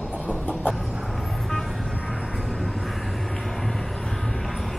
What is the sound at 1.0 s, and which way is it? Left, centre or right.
Vehicle, centre.